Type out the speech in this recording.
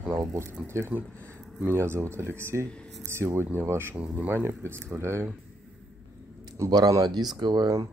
Канал Бостон Техник. Меня зовут Алексей. Сегодня вашему вниманию представляю борона дисковая.